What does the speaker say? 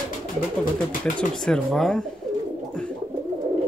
După câte puteți observa,